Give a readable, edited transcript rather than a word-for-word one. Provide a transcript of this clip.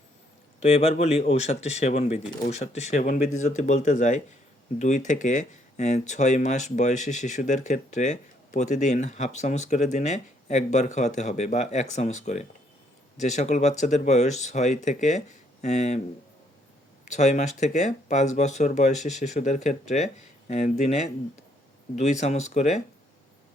তো এবার বলি ঔষধটির সেবনবিধি। ঔষধটির সেবনবিধি যদি বলতে যাই, 2 থেকে 6 মাস বয়সী শিশুদের ক্ষেত্রে প্রতিদিন হাফ চামচ করে দিনে একবার খাওয়াতে হবে বা 1 চামচ করে। যে সকল বাচ্চাদের বয়স 6 মাস থেকে 5 বছর বয়সী শিশুদের ক্ষেত্রে দিনে 2 চামচ করে।